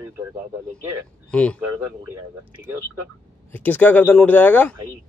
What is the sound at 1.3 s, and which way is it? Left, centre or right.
Speech, centre.